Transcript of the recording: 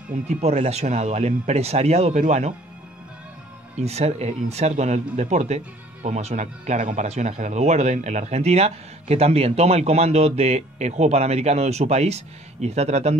Un tipo relacionado al empresariado peruano, inserto en el deporte. Podemos hacer una clara comparación a Gerardo Werthein en la Argentina, que también toma el comando del Juego Panamericano de su país y está tratando